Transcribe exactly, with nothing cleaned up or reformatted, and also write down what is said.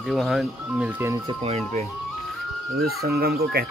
जो वहाँ मिलती है नीचे पॉइंट पे, उस संगम को कहते।